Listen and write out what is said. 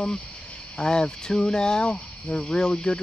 them. I have two now. They're really good.